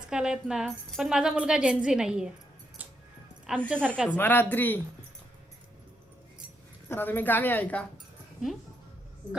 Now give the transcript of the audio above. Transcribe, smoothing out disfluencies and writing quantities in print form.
आजकाल आहेत ना, पण माझा मुलगा जेनझी नाहीये, आमच्यासारखाच आहे. शुभरात्री. जरा तुम्ही गाणे ऐका. हं?